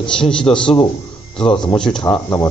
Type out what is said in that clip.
清晰的思路，知道怎么去查，那么。